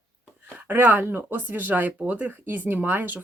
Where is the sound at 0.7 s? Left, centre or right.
Right.